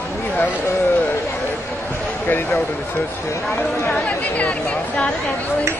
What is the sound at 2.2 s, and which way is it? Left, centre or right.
Speech, left.